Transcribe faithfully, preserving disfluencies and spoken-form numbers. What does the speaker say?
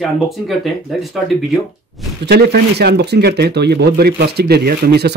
Unboxing करते हैं। Let's start the video. तो चलिए फ्रेंड इसे अनबॉक्सिंग करते हैं। तो ये बहुत बड़ी प्लास्टिक दे दिया, तो मैं इसे।